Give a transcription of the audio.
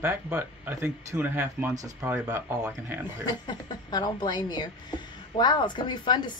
Back, but I think 2.5 months is probably about all I can handle here. I don't blame you. Wow, it's going to be fun to